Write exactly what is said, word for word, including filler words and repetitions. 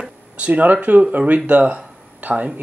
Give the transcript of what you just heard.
So in order to read the time,